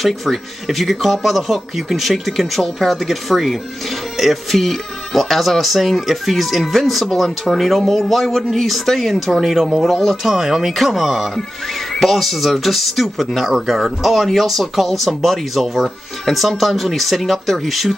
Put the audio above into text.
Shake free. If you get caught by the hook, you can shake the control pad to get free. If he, well, as I was saying, if he's invincible in tornado mode, why wouldn't he stay in tornado mode all the time? I mean, come on. Bosses are just stupid in that regard. Oh, and he also called some buddies over, and sometimes when he's sitting up there, he shoots